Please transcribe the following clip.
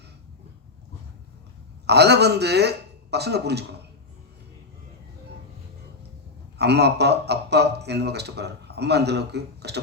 அதை வந்து பசங்க புரிஞ்சுக்கணும். அம்மா அப்பா, அப்பா எந்த மாதிரி கஷ்டப்படுறாரு, அம்மா எந்த அளவுக்கு கஷ்டப்படுறாரு.